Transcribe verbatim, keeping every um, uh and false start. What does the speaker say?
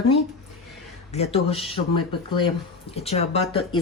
Для того, щоб ми пекли чиабату.